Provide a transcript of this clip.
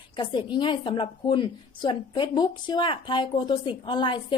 เกษตรง่ายๆสำหรับคุณ ส่วน Facebook ชื่อว่าไทยโกโตสิกออนไลน์